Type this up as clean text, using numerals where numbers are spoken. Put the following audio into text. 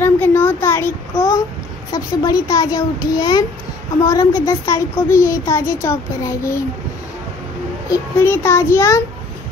मुहर्रम के 9 तारीख को सबसे बड़ी ताजिया उठी है और मुहर्रम के 10 तारीख को भी यही ताजिया चौक पर रहेगी। फिर ये ताजिया।